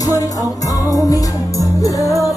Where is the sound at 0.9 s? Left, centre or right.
Left.